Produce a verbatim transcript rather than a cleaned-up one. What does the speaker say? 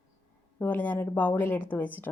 ഇതുപോലെ ഞാനൊരു ബൗളിലെടുത്ത് വെച്ചിട്ടുണ്ട്.